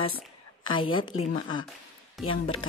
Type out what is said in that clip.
ayat 5a yang berkata,